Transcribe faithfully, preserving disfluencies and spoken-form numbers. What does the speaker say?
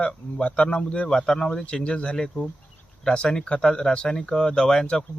वातावरणामध्ये वातावरणामध्ये चेंजेस झाले खूप. रासायनिक खता रासायनिक दवायांचा खूप.